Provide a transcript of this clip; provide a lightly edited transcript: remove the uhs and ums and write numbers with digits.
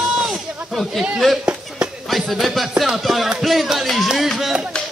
Oh, kickflip. Hey, c'est bien parti en plein devant les juges, man.